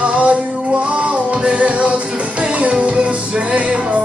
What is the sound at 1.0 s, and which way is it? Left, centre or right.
Music, right.